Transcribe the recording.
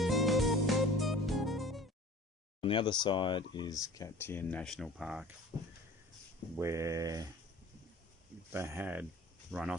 On the other side is Cat Tien National Park, where they had rhinoceros.